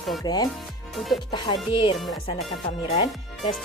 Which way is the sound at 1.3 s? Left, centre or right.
Centre.